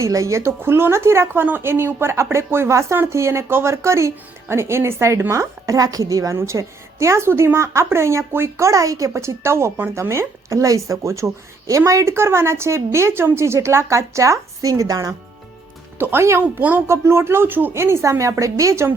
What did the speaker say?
લઈએ. તો ખુલ્લો નથી રાખવાનો, એની ઉપર આપણે કોઈ વાસણથી એને કવર કરી અને એને સાઈડમાં રાખી દેવાનું છે. ત્યાં સુધીમાં આપણે અહીંયા કોઈ કડાઈ કે પછી તવો પણ તમે લઈ શકો છો. એમાં એડ કરવાના છે 2 ચમચી જેટલા કાચા સિંગદાણા. તો અહીંયા હું પોણો કપ લોટ લઉં છું, એની સામે આપણે 2 ચમચી.